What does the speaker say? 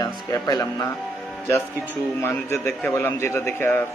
আজকে আর পাইলাম না, জাস্ট কিছু মানুষদের দেখতে পেলাম যেটা দেখে।